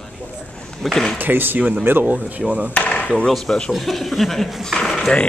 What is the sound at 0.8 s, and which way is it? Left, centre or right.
Speech, centre.